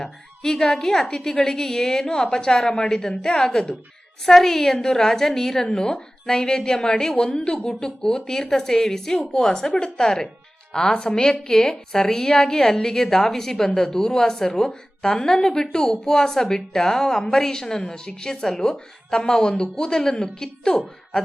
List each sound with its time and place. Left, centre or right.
0.0 s a woman's voice: centre
4.3 s speech: centre
7.6 s speech: centre
10.7 s a woman's voice: left
11.0 s speech: centre